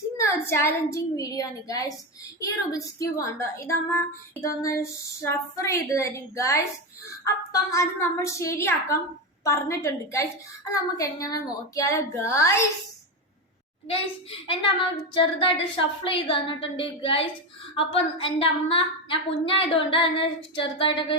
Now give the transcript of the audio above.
ഇന്ന് ഒരു challenging video ആണ് ഗൈസ്. ഈ റുബിക്സ് ക്യൂബ് ഉണ്ടോ, ഇതമ്മ ഇതൊന്ന് ഷഫർ ചെയ്ത് തരും ഗൈസ്. അപ്പം അത് നമ്മൾ ശരിയാക്കാൻ പറഞ്ഞിട്ടുണ്ട് ഗൈസ്. അത് നമുക്ക് എങ്ങനെ നോക്കിയാലോ ഗൈസ്. ഗൈസ്, എന്റെ അമ്മ ചെറുതായിട്ട് ഷഫിൾ ചെയ്ത് തന്നിട്ടുണ്ട് ഗൈസ്. അപ്പം എന്റെ അമ്മ, ഞാൻ കുഞ്ഞായതുകൊണ്ട് എന്നെ ചെറുതായിട്ടൊക്കെ.